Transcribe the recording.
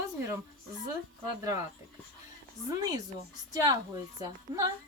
Розміром з квадратик. Знизу стягується на